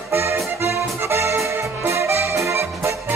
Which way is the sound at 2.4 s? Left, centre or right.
Right.